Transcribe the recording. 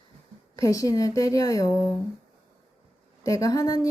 배신을 때려요. 내가 하나님.